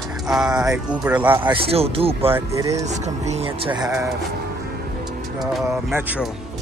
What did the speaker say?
I Ubered a lot. I still do, but it is convenient to have the metro.